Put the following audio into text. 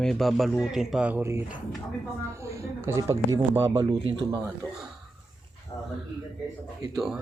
May babalutin pa ako rito. Kasi pag di mo babalutin itong mga to. Ito.